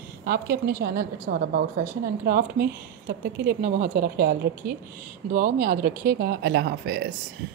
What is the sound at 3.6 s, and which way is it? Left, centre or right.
Speech, right.